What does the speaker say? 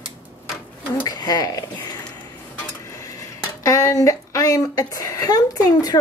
Okay. And I'm attempting to